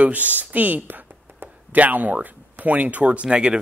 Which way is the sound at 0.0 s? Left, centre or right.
Right.